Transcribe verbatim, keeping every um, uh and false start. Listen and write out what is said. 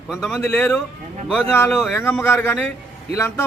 కొంతమంది లేరు. భోజనాలు ఎంగమ్మ గారు కానీ వీళ్ళంతా.